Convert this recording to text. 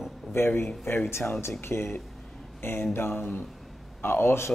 Very, very talented kid. And I also